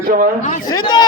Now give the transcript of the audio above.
సిద్ధమా?